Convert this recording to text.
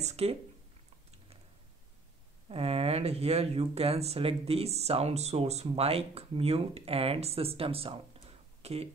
Escape, and here you can select the sound source, mic, mute and system sound. Okay,